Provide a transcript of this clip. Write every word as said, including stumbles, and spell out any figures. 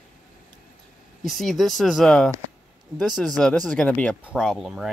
You see, this is a, this is a, this is gonna be a problem, right?